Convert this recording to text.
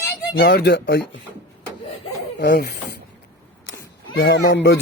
Nerede? Ay. Öf. Ne hamam böceği.